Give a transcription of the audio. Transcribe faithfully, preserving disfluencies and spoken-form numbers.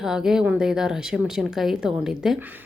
ಹಾಗೆ ಒಂದು ಐದಾರು ಹಸಿಮೆಣ್ಸಿನ್ಕಾಯಿ ತೊಗೊಂಡಿದ್ದೆ.